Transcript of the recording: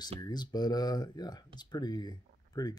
Series, but yeah, it's pretty, pretty